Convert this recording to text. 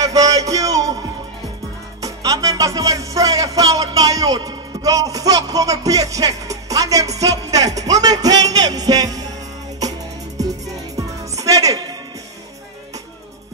Ever you. I remember say when Friday forward my youth, don't fuck with my paycheck and them something there. When me tell them say, steady.